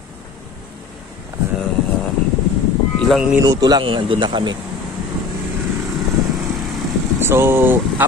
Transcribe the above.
Ilang minuto lang andun na kami. So,